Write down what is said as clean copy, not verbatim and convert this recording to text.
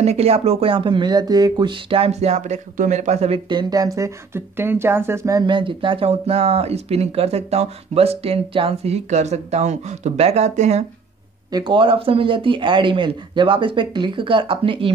करने के लिए आप लोगों को यहाँ पे मिल जाती है कुछ टाइम्स। यहाँ पे देख सकते हो मेरे पास अभी 10 टाइम्स है, तो 10 चांसेस में मैं जितना चाहूँ उतना स्पिनिंग कर सकता हूँ, बस 10 चांस ही कर सकता हूँ। तो बैक आते हैं, एक और ऑप्शन मिल जाती है ऐड ईमेल। जब आप इस पर क्लिक कर अपने।